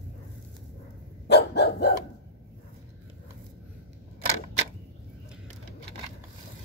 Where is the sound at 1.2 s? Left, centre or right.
Left.